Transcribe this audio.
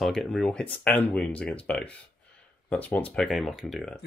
I get reroll hits and wounds against both. That's once per game I can do that.